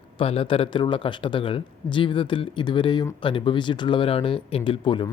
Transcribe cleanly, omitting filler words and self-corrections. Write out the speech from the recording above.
പലതരത്തിലുള്ള കഷ്ടതകൾ ജീവിതത്തിൽ ഇതുവരെയും അനുഭവിച്ചിട്ടുള്ളവരാണ് എങ്കിൽ പോലും.